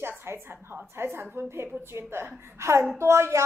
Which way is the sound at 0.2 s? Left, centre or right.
Right.